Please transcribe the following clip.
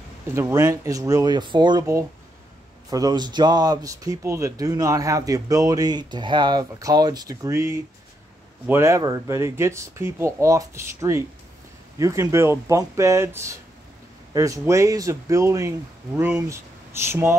The rent is really affordable for those jobs. People that do not have the ability to have a college degree, whatever, but it gets people off the street. You can build bunk beds. There's ways of building rooms small.